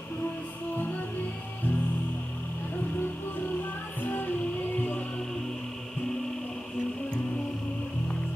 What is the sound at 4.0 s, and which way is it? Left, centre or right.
Music, left.